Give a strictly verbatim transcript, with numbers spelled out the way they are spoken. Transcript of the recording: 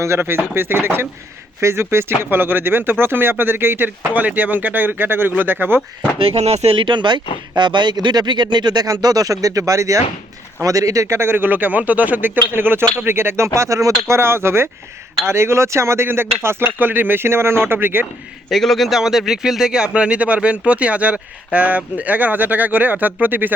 যারা Facebook page থেকে দেখছেন, ফেসবুক পেজটিকে ফলো করে দিবেন। তো প্রথমে আপনাদেরকে ইটের কোয়ালিটি এবং ক্যাটাগরি ক্যাটাগরিগুলো দেখাবো। তো এখানে আছে লিটন ভাই। আহ, ভাই, দুইটা ব্রিকেট নিয়ে একটু দেখান তো দর্শকদের, একটু বাড়ি দেওয়া আমাদের ইটের ক্যাটাগরিগুলো কেমন। তো দর্শক দেখতে পাচ্ছেন, এগুলো হচ্ছে অটো ব্রিকেট, একদম পাথরের মতো করা আওয়াজ হবে। আর এগুলো হচ্ছে আমাদের কিন্তু একদম ফার্স্ট ক্লাস কোয়ালিটির মেশিনে বানানো অটো ব্রিকেট। এগুলো কিন্তু আমাদের ব্রিকফিল্ড থেকে আপনারা নিতে পারবেন প্রতি হাজার এগারো হাজার টাকা করে, অর্থাৎ প্রতি পিস।